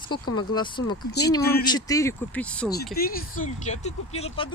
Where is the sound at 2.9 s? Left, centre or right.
Left.